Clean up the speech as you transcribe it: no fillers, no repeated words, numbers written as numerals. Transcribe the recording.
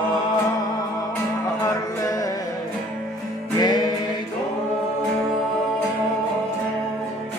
A har le ngei dawn.